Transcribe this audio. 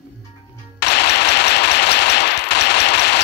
(no speech)